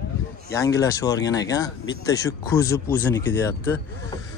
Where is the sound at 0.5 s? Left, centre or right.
Centre.